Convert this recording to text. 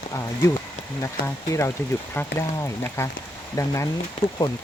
หยุดนะคะที่เราจะหยุดพักได้นะคะ ดังนั้นทุกคน